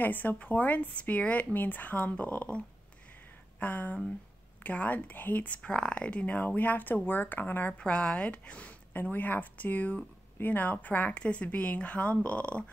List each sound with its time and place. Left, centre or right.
0.0 s speech: left
7.8 s speech: centre